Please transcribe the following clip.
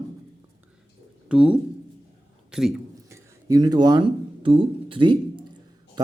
2 3, unit 1 2 3।